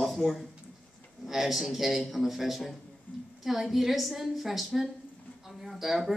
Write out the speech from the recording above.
Sophomore. Harrison K. I'm a freshman. Kelly Peterson, freshman. I'm Leon Diaper.